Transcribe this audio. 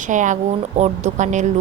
আগুন, ওর দোকানের।